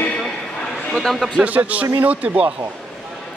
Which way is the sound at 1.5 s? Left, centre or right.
Right.